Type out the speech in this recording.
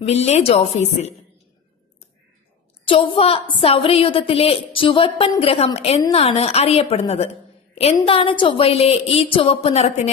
Village ഓഫീസിൽ. ചൊവ്വ സൗരയൂഥത്തിലെ ചുവപ്പൻ ഗ്രഹം എന്നാണ് അറിയപ്പെടുന്നത്. എന്താണ് ചൊവ്വയിലെ ഈ ചുവപ്പ് നിറത്തിന്